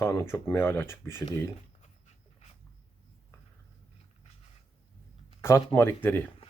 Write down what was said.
Kanun çok meali açık bir şey değil. Kat malikleri.